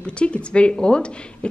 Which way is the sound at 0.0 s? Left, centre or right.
Left.